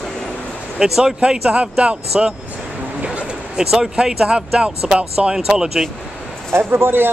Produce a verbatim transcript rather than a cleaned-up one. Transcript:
It's okay to have doubts, sir. It's okay to have doubts about Scientology. Everybody else.